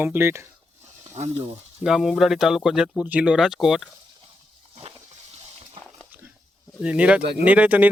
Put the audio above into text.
Complete. આમ જુઓ. ગામ ઉમરાળી, તાલુકો જેતપુર, જિલ્લો રાજકોટ. નિરાંતે.